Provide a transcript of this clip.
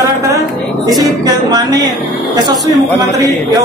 इसी के माननीय यशस्वी मुख्यमंत्री।